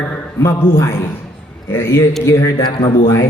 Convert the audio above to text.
Mabuhay. You heard that, mabuhay?